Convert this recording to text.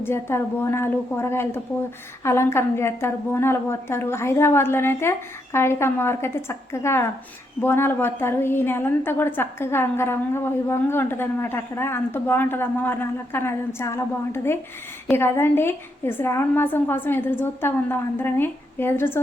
చేస్తారు. బోనాలు కూరగాయలతో అలంకరణ చేస్తారు, బోనాలు పోస్తారు. హైదరాబాద్లోనైతే కాళికా అమ్మవారికి అయితే చక్కగా బోనాలు పోస్తారు. ఈ నెలంతా కూడా చక్కగా అంగరంగ వైభవంగా ఉంటుంది అనమాట. అక్కడ అంత బాగుంటుంది అమ్మవారిని అలంకరణ, అది చాలా బాగుంటుంది. ఇక అదండి, ఈ శ్రావణ మాసం కోసం ఎదురు చూస్తూ ఉందాం అందరమే. ఎదురు.